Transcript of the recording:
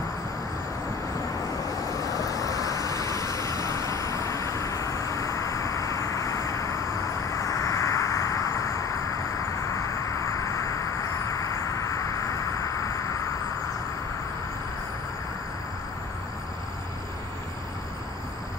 (no speech)